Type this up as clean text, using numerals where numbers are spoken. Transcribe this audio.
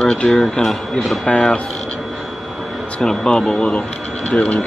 Right there, and kind of give it a bath. It's going to bubble a little bit when you